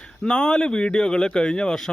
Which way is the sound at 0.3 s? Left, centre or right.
Left.